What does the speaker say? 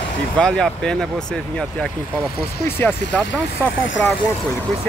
E vale a pena você vir até aqui em Paulo Afonso, conhecer a cidade, não só comprar alguma coisa, conhecer.